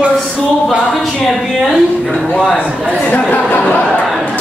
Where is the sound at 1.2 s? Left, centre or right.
Centre.